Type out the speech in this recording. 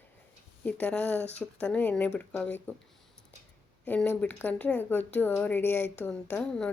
ಈ ಥರ ಸುತ್ತಲೂ ಎಣ್ಣೆ ಬಿಟ್ಕೋಬೇಕು. ಎಣ್ಣೆ ಬಿಟ್ಕೊಂಡ್ರೆ ಗೊಜ್ಜು ರೆಡಿ ಆಯಿತು ಅಂತ ನೋಡಿ.